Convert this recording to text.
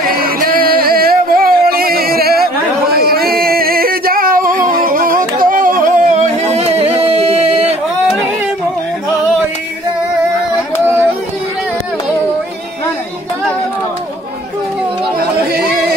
ବୋଳିରେ ହୋଇ ଯାଉ ତୁହି।